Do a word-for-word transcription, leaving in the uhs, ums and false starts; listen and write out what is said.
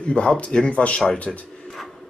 Überhaupt irgendwas schaltet.